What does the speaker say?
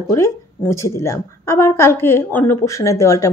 করে মুছে দিলাম। আবার কালকে অন্য পোর্শনের দেওয়ালটা।